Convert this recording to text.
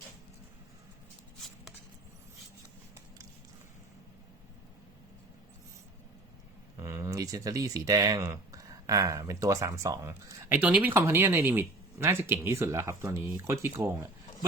Legendary สีแดง เป็นตัว32ไอตัวนี้เป็น companion ใน limit น่าจะเก่งที่สุดแล้วครับ ตัวนี้โคตรขี้โกงอ่ะ